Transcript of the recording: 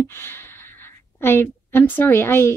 I'm sorry.